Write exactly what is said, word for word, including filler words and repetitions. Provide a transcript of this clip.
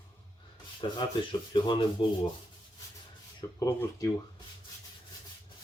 Старатись, щоб цього не було. Щоб пропусків.